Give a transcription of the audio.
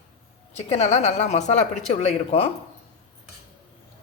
சிக்கனெல்லாம் நல்லா மசாலா பிடிச்சி உள்ளே இருக்கும்.